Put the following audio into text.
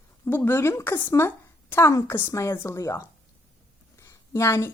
Bu bölüm kısmı tam kısma yazılıyor. Yani